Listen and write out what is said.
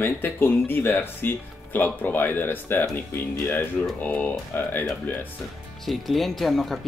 Con diversi cloud provider esterni, quindi Azure o AWS. Sì, i clienti hanno capito.